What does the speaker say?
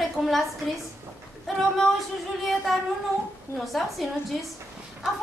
Cum l-a scris. Romeo și Julieta, nu, nu, nu s-au sinucis. A